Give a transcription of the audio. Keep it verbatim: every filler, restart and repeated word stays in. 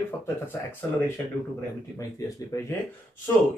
फक्त त्याचं acceleration due to gravity माहिती असली पाहिजे. सो.